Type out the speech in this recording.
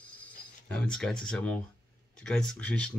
Ja, wenn's Geilste ist ja immer die geilsten Geschichten.